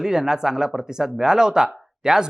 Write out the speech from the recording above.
यांना चांगला प्रतिसाद मिळाला होता. त्याच.